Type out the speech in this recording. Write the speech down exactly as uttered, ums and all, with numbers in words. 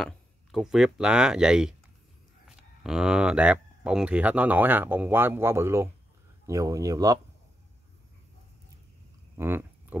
Cúc vip lá dày, à, đẹp, bông thì hết nói nổi ha, bông quá quá bự luôn, nhiều nhiều lớp. Ừ.